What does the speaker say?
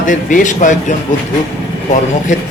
আমাদের বেশ কয়েকজন বন্ধুর কর্মক্ষেত্র।